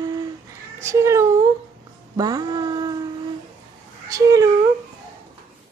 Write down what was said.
Ciluk. Bye. Ciluk.